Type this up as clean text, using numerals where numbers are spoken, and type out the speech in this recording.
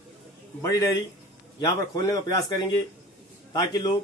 बड़ी डेयरी यहाँ पर खोलने का प्रयास करेंगे ताकि लोग।